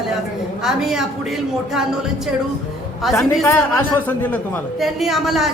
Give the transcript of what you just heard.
आम्ही यापुढील मोठं आंदोलन छेडू. अशी मी त्यांनी काय आश्वासन दिलं तुम्हाला? त्यांनी आम्हाला.